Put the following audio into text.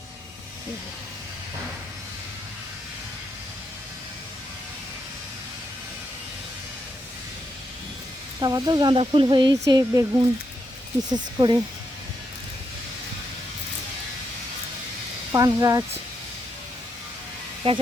তারপর তো গাঁদা ফুল হয়েইছে, বেগুন বিশেষ করে, পান গাছ।